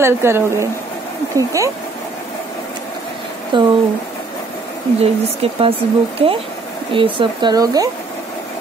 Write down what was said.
Colour करोगे, ठीक है। तो जो जिसके पास बुक है ये सब करोगे।